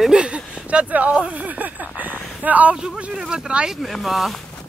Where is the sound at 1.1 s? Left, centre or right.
Right.